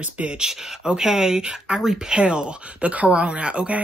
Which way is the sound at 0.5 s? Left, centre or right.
Centre.